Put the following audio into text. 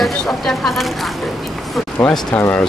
Last time I was